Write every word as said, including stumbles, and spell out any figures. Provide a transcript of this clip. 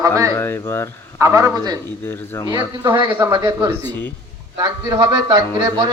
হবে? আমরা এবার আবারও বুঝেন, ঈদের জামাত নিয়ত কিন্তু হয়ে গেছে, আমরা নিয়ত করেছি। করেছি। তাকবীর হবে, তাকবীরের পরে।